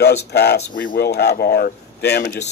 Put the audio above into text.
Does pass, we will have our damage.